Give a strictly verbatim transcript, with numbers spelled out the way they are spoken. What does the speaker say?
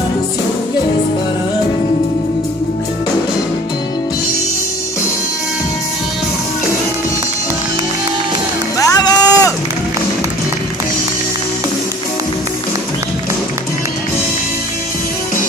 Canción que es para ti. ¡Vamos!